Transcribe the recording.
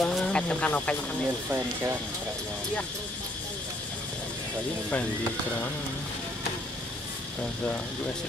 កាច់សំខាន់កាច់សំខាន់ មាន fan ច្រើនប្រាក់យ៉ាង Fan វាច្រើន fan USA។